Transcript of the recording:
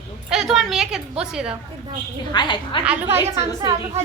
এই তোমার মেয়েকে বসিয়ে দাও। আলু ভাজা, মাংস, আলু ভাজা।